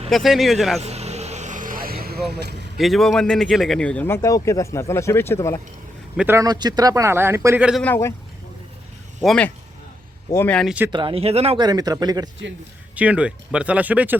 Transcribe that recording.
कसं आहे नियोजन आज? येजूबाऊ मंदिरने केलं का नियोजन? मग काय ओकेच असणार. चला, शुभेच्छा तुम्हाला. मित्रांनो, चित्रा पण आलाय आणि पलीकडचं नाव काय? ओम्या. ओम्या आणि चित्रा. आणि ह्याचं नाव काय रे मित्रा पलीकडे? चेंडू. चेंडू आहे. बरं, चला, शुभेच्छा.